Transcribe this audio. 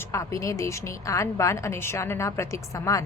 આપીને દેશની આન બાન અને શાનના પ્રતીક સમાન.